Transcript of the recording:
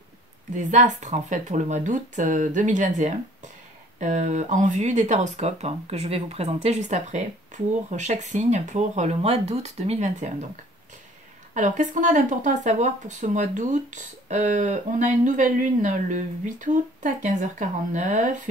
des astres en fait pour le mois d'août 2021, en vue des taroscopes que je vais vous présenter juste après pour chaque signe pour le mois d'août 2021. Donc. Alors, qu'est-ce qu'on a d'important à savoir pour ce mois d'août? On a une nouvelle lune le 8 août à 15h49,